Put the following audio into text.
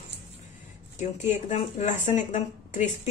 क्योंकि एकदम लहसुन एकदम क्रिस्पी।